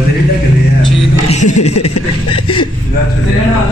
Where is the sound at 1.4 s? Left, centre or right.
Left.